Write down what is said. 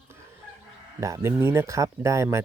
ดาบเล่มนี้นะครับได้มา